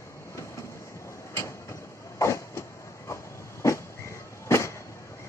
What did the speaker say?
(no speech)